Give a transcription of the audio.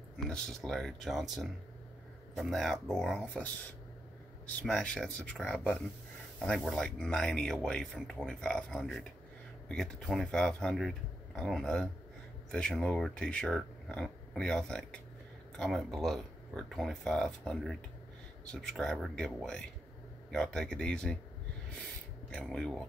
And this is Larry Johnson from the Outdoor Office. Smash that subscribe button. I think we're like 90 away from 2,500. We get to 2,500, I don't know. Fishing lure, t-shirt. What do y'all think? Comment below for a 2,500 subscriber giveaway. Y'all take it easy, and we will